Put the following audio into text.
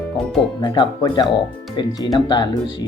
ของกบนะครับ ก็จะออกเป็นสีน้ำตาลหรือสี